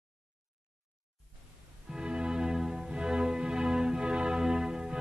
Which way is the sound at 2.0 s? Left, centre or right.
Right.